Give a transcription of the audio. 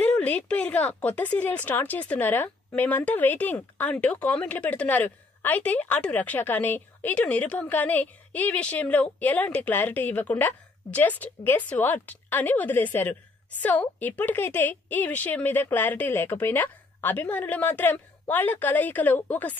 Lead పేరుగా కొత్త serial start చేస్తున్నారా, మేమంతా వెయిటింగ్ అంటూ కామెంట్లు పెడుతున్నారు. అయితే అటు రక్ష కానీ ఇటు నిరుపం కానీ ఈ విషయంలో ఎలాంటి క్లారిటీ ఇవ్వకుండా just guess what అని వదిలేశారు. సో ఇప్పటికైతే ఈ విషయం మీద క్లారిటీ లేకపోయినా అభిమానులు మాత్రం వాళ్ల కలయికలో ఒక